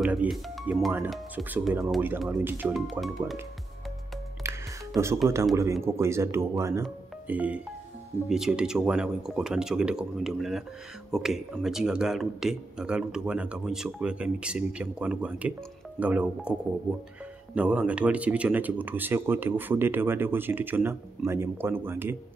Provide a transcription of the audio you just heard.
Olabye ye mwana, so okusobola amawulire amalungi gy'oli, mukwano gwange. Osobola okuloota ng'olaba enkoko ezadde obwana, ekirooto eky'obwana bw'enkoko twandikyogeddeko omulundi omulala. Ok, amagi nga galudde, obwana nga bungi, okubeeka emikisa emipya, mukwano gwange, nga bulaba obukoko obwo. Nawe nga tewali kibi kyonna kibutuuseeko, tebufudde, tebubaddeko kintu kyonna, manya, mukwano gwange.